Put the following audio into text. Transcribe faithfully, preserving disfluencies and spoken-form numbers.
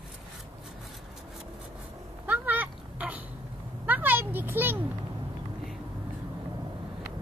Mach mal, mach mal eben die Klingen.